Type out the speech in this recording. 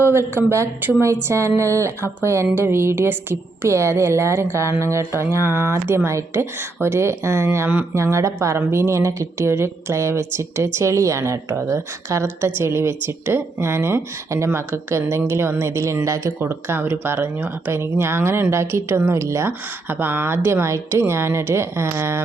Welcome back to my channel. അപ്പോൾ എന്റെ video skip ചെയ്യാതെ എല്ലാവരും കാണണം കേട്ടോ. ഞാൻ ആദ്യമായിട്ട് ഒരു ഞങ്ങളുടെ പറമ്പിൽ നിന്ന് തന്നെ കിട്ടിയൊരു ക്ലേ വെച്ചിട്ട്, ചെളിയാണ് കേട്ടോ അത്, കറുത്ത ചെളി വെച്ചിട്ട് ഞാൻ എന്റെ മക്കൾക്ക് എന്തെങ്കിലും ഒന്ന് ഇതിലുണ്ടാക്കി കൊടുക്കാൻ അവർ പറഞ്ഞു. അപ്പോൾ ഞാൻ അങ്ങനെ ഉണ്ടാക്കിയിട്ടൊന്നുമില്ല. അപ്പോൾ ആദ്യമായിട്ട് ഞാനൊരു